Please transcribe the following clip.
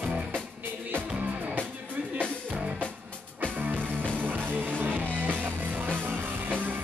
Et lui, il est venu pour la délivrer.